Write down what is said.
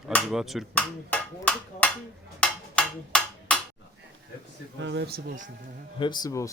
Acaba Türk mü? Ha, hepsi bolsun. Hepsi bol.